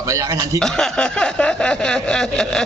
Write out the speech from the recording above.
ระยะกระชั้นชิด